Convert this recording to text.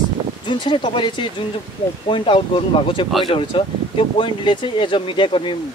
जुन छ नि तपाईँले चाहिँ जुन जुन पोइन्ट आउट गर्नुभएको चाहिँ पोइन्टहरू छ, त्यो पोइन्टले चाहिँ एज अ मिडियाकर्मी।